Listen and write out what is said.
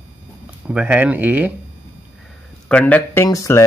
When a conducting